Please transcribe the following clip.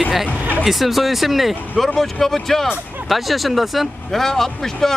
İsim soy isim ne? Durmuş Kapıçan. Kaç yaşındasın? 64.